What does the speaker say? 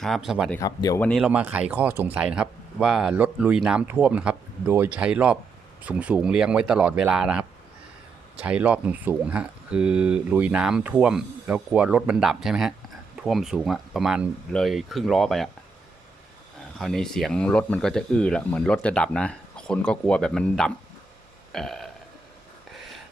ครับสวัสดีครับเดี๋ยววันนี้เรามาไขข้อสงสัยนะครับ ว่ารถลุยน้ำท่วมนะครับ โดยใช้รอบสูงๆเลี้ยงไว้ตลอดเวลานะครับ ใช้รอบสูงๆฮะคือลุยน้ำท่วม แล้วกลัวรถมันดับใช่ไหมฮะท่วมสูงอะประมาณเลยครึ่งล้อไปอะ คราวนี้เสียงรถมันก็จะอื้อละเหมือนรถจะดับนะ คนก็กลัวแบบมันดับ